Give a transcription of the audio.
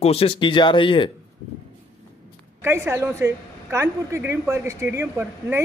कोशिश की जा रही है। कई सालों से कानपुर के green park stadium पर नई।